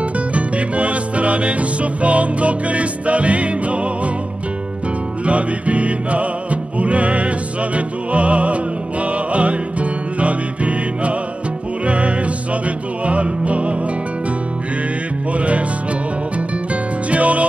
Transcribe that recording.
Y muestran en su fondo cristalino la divina pureza de tu alma, ay, la divina pureza de tu alma. Y por eso yo no